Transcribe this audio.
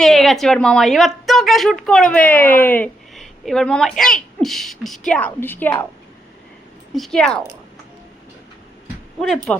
পেয়ে গেছে এবার মামা, এবার তোকে শুট করবে। এবার মামা এই ডিসকিয়াও ডিসকিয়াও ডিসকিয়াও, ওরে বাবা।